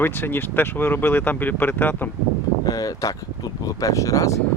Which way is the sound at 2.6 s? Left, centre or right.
Left.